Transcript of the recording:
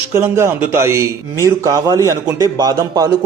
పుష్కలంగా అందుతాయి. మీరు కావాలి అనుకుంటే బాదం పాలు.